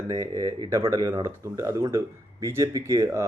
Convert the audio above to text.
തന്നെ ഇടപെടലുകൾ നടത്തുന്നുണ്ട്. അതുകൊണ്ട് BJPക്ക്.